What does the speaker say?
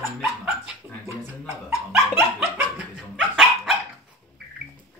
Midnight, and yet another unwanted visitor is on Chris's radar.